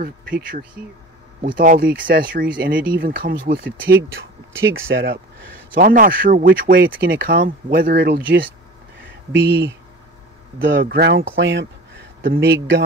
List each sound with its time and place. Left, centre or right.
0.0 s speech: right
4.6 s speech: right
5.8 s speech: right
10.8 s speech: right